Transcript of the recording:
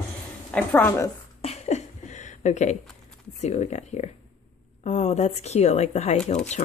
I promise. Okay, let's see what we got here. Oh, that's cute. I like the high heel charm.